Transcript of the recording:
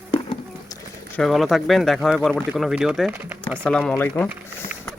সবাই ভালো থাকবেন, দেখা হবে পরবর্তী কোনো ভিডিওতে। আসসালামু আলাইকুম।